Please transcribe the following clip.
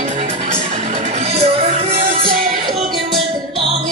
You're a real tough cookie with a long.